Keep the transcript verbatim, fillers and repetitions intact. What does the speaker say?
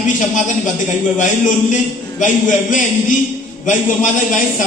Bisha Mwathani batikaiwe bai lonely, baiwe bendi, baiwe Mwathani bai.